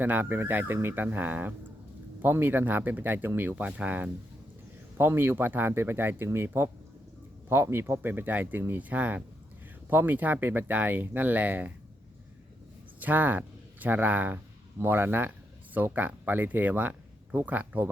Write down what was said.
นาเป็นปัจจัยจึงมีตัณหา เพราะมีตัณหาเป็นปัจจัยจึงมีอุปาทาน เพราะมีอุปาทานเป็นปัจจัยจึงมีภพ เพราะมีภพเป็นปัจจัยจึงมีชาติ เพราะมีชาติเป็นปัจจัยนั่นแล ชาติ ชรา มรณะ โสกะ ปริเทวะ ทุกขโทม